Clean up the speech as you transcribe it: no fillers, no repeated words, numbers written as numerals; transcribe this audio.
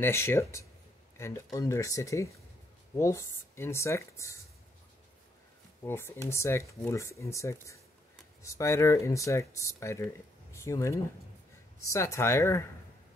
Neshit and Undercity, Wolf, Insect, Wolf, Insect, Wolf, Insect, Spider, Insect, Spider, Human, Satyr,